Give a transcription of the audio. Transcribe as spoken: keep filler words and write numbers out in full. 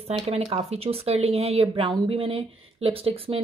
तरह के मैंने काफ़ी चूज़ कर लिए हैं। ये ब्राउन भी मैंने लिपस्टिक्स में।